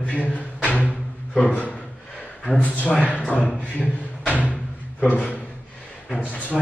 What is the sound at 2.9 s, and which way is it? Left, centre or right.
Speech, left.